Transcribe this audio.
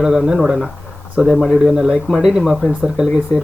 ನೋಡೋಣ. ಸೊ ದಯಮಾಡಿ ವಿಡಿಯೋನ ಲೈಕ್ ಮಾಡಿ, ನಿಮ್ಮ ಫ್ರೆಂಡ್ಸ್ ಸರ್ಕಲ್ಗೆ ಶೇರ್.